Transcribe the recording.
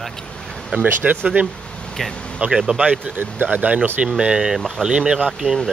עיראקי. הם משתי צדדים? כן. אוקיי, בבית עדיין עושים מאכלים עיראקים?